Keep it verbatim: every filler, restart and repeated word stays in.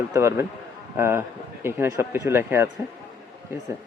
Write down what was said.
ফেলতে পারবেন। এখানে সব কিছু লেখা আছে, ঠিক আছে।